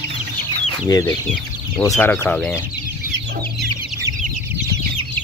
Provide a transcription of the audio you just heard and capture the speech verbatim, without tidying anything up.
ये देखिए, वो सारा खा गए हैं।